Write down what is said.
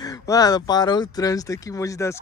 Mano, parou o trânsito aqui em Mogi das